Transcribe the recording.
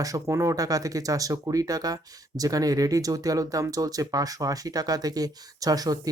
415 টাকা থেকে 420 টাকা, যেখানে রেডি জ্যোতি আলুর দাম চলছে 580 টাকা থেকে 630।